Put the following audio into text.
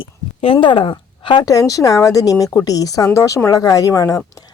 എന്താടാ? ഹാ, ടെൻഷൻ ആവാതെ നിമ്മിക്കുട്ടി, സന്തോഷമുള്ള കാര്യമാണ്.